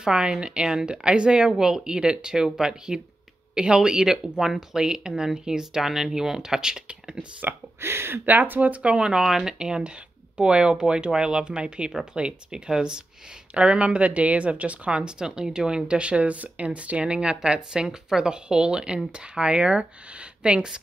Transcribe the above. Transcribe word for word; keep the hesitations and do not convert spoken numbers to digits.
Fine, and Isaiah will eat it too, but he he'll eat it one plate and then he's done and he won't touch it again. So that's what's going on. And boy, oh boy, do I love my paper plates, because I remember the days of just constantly doing dishes and standing at that sink for the whole entire Thanksgiving.